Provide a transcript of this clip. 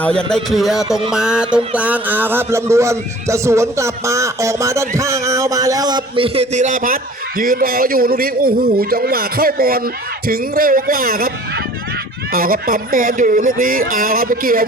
เอายังได้เคลียร์ตรงมาตรงกลางเอาครับลำดวนจะสวนกลับมาออกมาด้านข้างเอามาแล้วครับ มีธีรพัฒน์ยืนรออยู่ลูกนี้โอ้โหจังหวะเข้าบอลถึงเร็วกว่าครับ เอาครับปั๊มบอลอยู่ลูกนี้เอาครับเกี่ยว